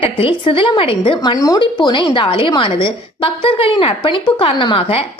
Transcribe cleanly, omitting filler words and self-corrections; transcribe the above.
சிதிலமடைந்து மண்மூடி போன இந்த ஆலயமானது பக்தர்களின் அர்ப்பணிப்பு காரணமாக